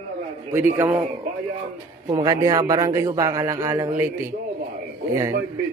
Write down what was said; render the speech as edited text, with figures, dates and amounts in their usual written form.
Pwede kamo pumakadi ha Barangay Hubang, Alang-alang, Leyte. Ayan.